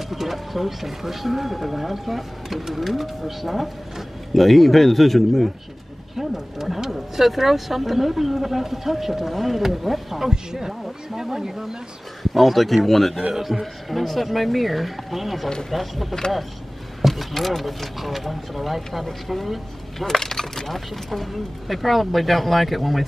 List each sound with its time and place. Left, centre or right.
0.1 s speech: centre
6.1 s speech: centre
10.2 s speech: centre
12.2 s speech: centre
13.3 s speech: centre
20.1 s speech: centre